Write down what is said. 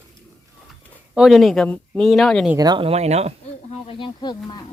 โอ้อยู่นี่ก็มีเนาะอยู่นี่ก็เนาะหน่อไม้เนาะ เออเฮาก็ยังเครื่องมา